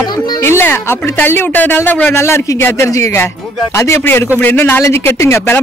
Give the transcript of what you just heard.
இல்ல, அப்படி தள்ளி விட்டதுனால தான் இவ்வளவு நல்லா இருக்கீங்க, தெரிஞ்சுக்கங்க. அது எப்படி எடுக்க முடியும்? இன்னும் நாலஞ்சு கெட்டுங்க.